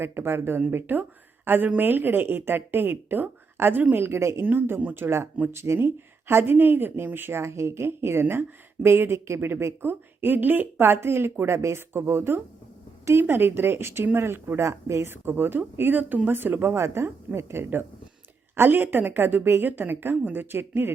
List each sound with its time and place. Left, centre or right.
0.0 s speech: right